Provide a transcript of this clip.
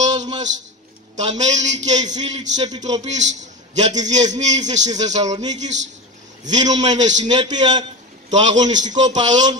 Μας, τα μέλη και οι φίλοι της Επιτροπής για τη Διεθνή Ύφεση Θεσσαλονίκης, δίνουμε με συνέπεια το αγωνιστικό παρόν.